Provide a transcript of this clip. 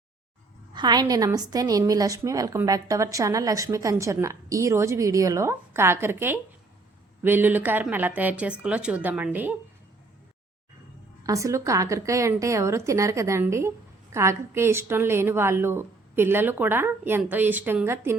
Hi అండి, నమస్తే. నేను మీ Lakshmi. Welcome back to our channel Lakshmi Kancharana. ఈరోజు వీడియోలో కాకరకాయ వెల్లుల్లి కారం ఎలా తయారు చేసుకోవాలో చూద్దామండి. అసలు కాకరకాయ అంటే ఎవరు తినరు కదండి. కాకరకాయ ఇష్టం లేని వాళ్ళు, పిల్లలు కూడా ఎంతో ఇష్టంగా తినే.